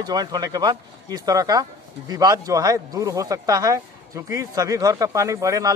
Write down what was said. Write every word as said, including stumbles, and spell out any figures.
Joint होने के बाद इस तरह का विवाद जो है दूर हो सकता है, क्योंकि सभी घर का पानी बड़े नाले।